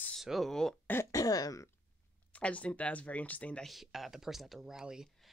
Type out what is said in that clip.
So I just think that's very interesting that the person at the rally